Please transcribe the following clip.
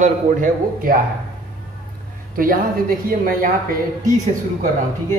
Colour code है वो क्या है। तो यहाँ से देखिए मैं यहाँ पे टी से शुरू कर रहा हूँ, ठीक है।